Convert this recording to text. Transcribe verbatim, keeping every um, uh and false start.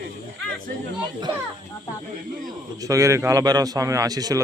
పుష్పగిరి కాలభైరవ స్వామి ఆశీస్సుల.